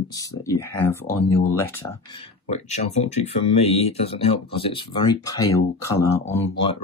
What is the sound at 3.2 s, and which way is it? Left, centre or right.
Speech, centre.